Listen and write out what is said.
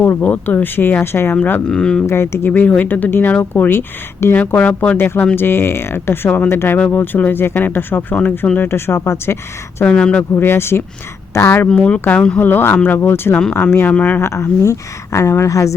করব। তো সেই আশায় আমরা গাড়ি থেকে বের হই। তো ডিনারও করি। ডিনার করার পর দেখলাম যে একটা শপ, আমাদের ড্রাইভার বলছিল যে এখানে একটা শপ, অনেক সুন্দর একটা শপ আছে, চলেন আমরা ঘুরে আসি। তার মূল কারণ হলো আমরা বলছিলাম আমি আর আমার হাজবেন্ড।